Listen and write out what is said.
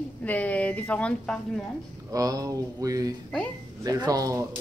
De différentes parts du monde? Ah oui. Oui? Les gens.